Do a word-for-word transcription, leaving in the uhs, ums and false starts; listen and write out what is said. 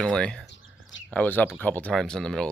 I was up a couple times in the middle.